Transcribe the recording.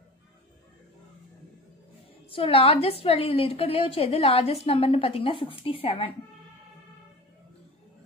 So largest value இதில் இருக்கிறதுலே வச்சு எது லார்ஜஸ்ட் நம்பர்னு பார்த்தீங்கன்னா 67.